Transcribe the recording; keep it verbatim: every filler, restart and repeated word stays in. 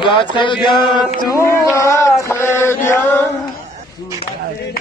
Va très bien, tout va très bien.